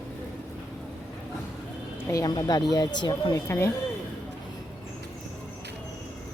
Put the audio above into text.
এই আমরা দাঁড়িয়ে আছি এখন এখানে।